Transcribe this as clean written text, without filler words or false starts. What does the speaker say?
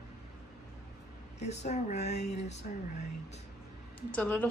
It's all right. It's all right. It's a little